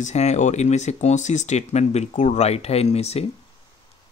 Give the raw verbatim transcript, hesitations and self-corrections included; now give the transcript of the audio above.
हैं और इनमें से कौन सी स्टेटमेंट बिल्कुल राइट है इनमें से।